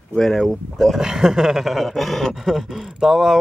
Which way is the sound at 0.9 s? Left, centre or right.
Centre.